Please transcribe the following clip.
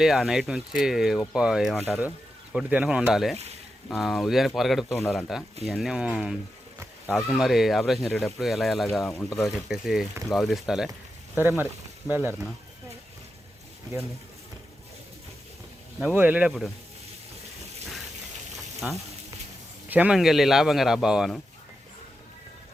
ఆ నైట్ నుంచి ఏమంటారు, ఫుడ్ తినకుండా ఉండాలి. ఉదయాన్నే పరగడుపుతూ ఉండాలంట. ఇవన్నీ రాజకుమారి ఆపరేషన్ జరిగేటప్పుడు ఎలా ఎలాగా ఉంటుందో చెప్పేసి బ్లాగ్ తీస్తాలే. సరే మరి బయలుదేరుతున్నా. ఇంకేంది, నువ్వు వెళ్ళేటప్పుడు క్షేమంగా వెళ్ళి లాభంగా రా బావాను.